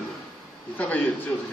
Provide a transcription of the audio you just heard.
你大概也只有这些。